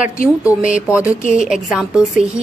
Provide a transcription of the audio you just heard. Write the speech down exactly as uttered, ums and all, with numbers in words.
करती हूँ तो मैं पौधों के एग्जाम्पल से ही।